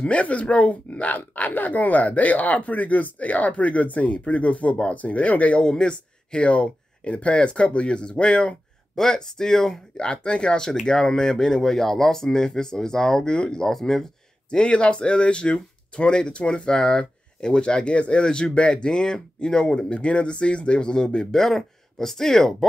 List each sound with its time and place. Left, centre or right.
0.0 s speech: left
5.6 s speech: left
6.4 s speech: left
8.9 s speech: centre
9.9 s speech: left
10.6 s speech: left
13.3 s speech: left
13.7 s speech: centre
14.5 s speech: left; by 22.7 s centre